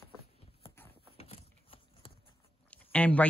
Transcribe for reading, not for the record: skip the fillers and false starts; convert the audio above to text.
And right